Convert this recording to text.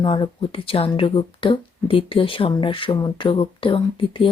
নরপতি চন্দ্রগুপ্ত, দ্বিতীয় সম্রাট সমুদ্রগুপ্ত এবং তৃতীয়